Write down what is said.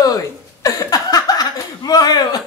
Oi. Morreu.